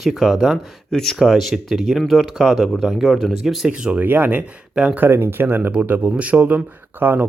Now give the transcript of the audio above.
2K'dan 3K eşittir 24. K da buradan gördüğünüz gibi 8 oluyor. Yani ben karenin kenarını burada bulmuş oldum. K.